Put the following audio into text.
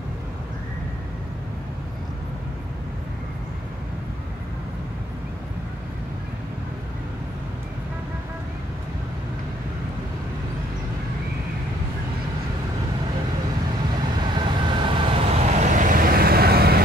(no speech)